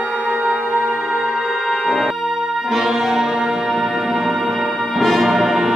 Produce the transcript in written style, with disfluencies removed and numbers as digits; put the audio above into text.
(no speech)